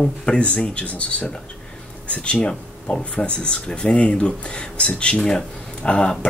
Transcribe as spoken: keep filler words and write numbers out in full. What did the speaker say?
Presentes na sociedade. Você tinha Paulo Francis escrevendo, você tinha a